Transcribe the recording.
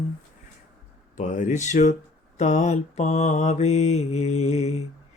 പരിശുദ്ധാത്മാവേ.